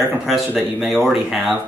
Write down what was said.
Air compressor that you may already have.